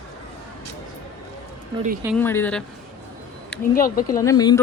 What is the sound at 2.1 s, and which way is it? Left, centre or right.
Speech, centre.